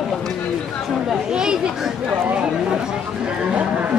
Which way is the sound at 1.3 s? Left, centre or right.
Centre.